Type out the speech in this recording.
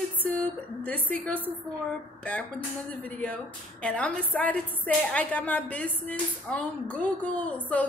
YouTube, this is your girl Saphora back with another video, and I'm excited to say I got my business on Google. So